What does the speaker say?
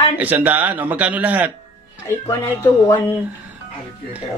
100. O, magkano lahat? Ay, ko na ito, 1.